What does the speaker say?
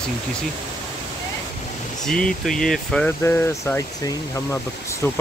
सी जी। तो ये further sight seeing हम अब।